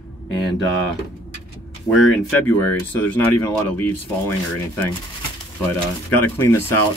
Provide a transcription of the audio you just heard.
And we're in February, so there's not even a lot of leaves falling or anything. But got to clean this out.